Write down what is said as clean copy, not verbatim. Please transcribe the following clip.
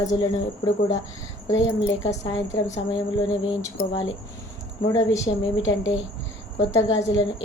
గాజులను ఎప్పుడు కూడా ఉదయం లేక సాయంత్రం సమయంలోనే వేయించుకోవాలి. మూడో విషయం ఏమిటంటే కొత్త గాజులను.